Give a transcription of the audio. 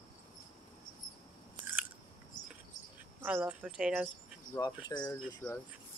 I love potatoes. Raw potatoes, just red.